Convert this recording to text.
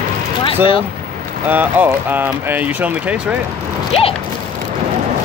What? And you show them the case, right? Yeah.